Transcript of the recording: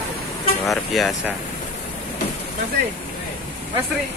Luar biasa. Mas Tri.